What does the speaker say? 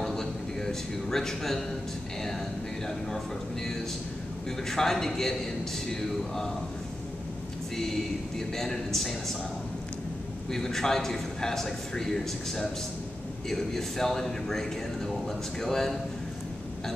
We're looking to go to Richmond and maybe down to Norfolk News. We've been trying to get into the abandoned insane asylum. We've been trying to for the past like 3 years, except it would be a felony to break in and they won't let us go in. And